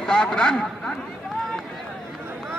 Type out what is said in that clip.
7 run.